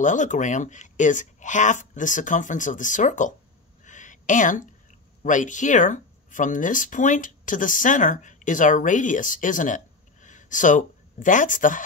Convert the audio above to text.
Parallelogram is half the circumference of the circle. And right here, from this point to the center is our radius, isn't it? So that's the